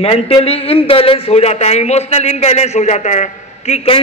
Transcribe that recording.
Mentally imbalance हो जाता है, इमोशनल इम्बैलेंस हो जाता है कि कहीं।